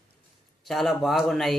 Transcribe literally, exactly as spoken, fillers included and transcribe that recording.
చాలా బాగున్నాయి.